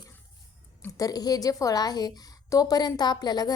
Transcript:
तर हे जे फळ आहे तोपर्यंत आपल्याला.